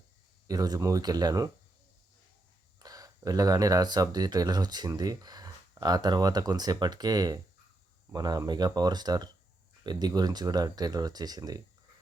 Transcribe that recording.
ఈరోజు మూవీకి వెళ్ళాను. వెళ్ళగానే రాజ్ సాబ్ది ట్రైలర్ వచ్చింది. ఆ తర్వాత కొంతసేపటికే మన mega power star Peddi గురించి కూడా ట్రైలర్ వచ్చేసింది.